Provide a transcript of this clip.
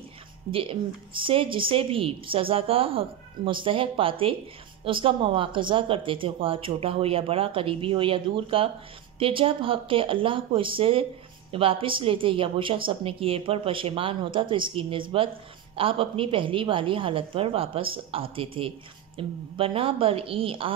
से जिसे भी सज़ा का मुस्तहिक़ पाते उसका मुआख़ज़ा करते थे, ख्वाह छोटा हो या बड़ा, करीबी हो या दूर का। फिर जब हक़ अल्लाह को इससे वापस लेते या वो शख्स अपने किए पर पशेमान होता तो इसकी निस्बत आप अपनी पहली वाली हालत पर वापस आते थे। बना बर।